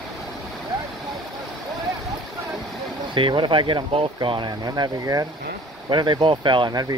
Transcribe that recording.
See, what if I get them both going in? Wouldn't that be good? Hmm? What if they both fell in? That'd be